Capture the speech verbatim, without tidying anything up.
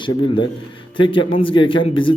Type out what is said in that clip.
Ulaşabilirler. Tek yapmanız gereken bizi